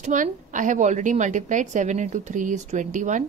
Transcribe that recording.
One, I have already multiplied 7 into 3 is 21.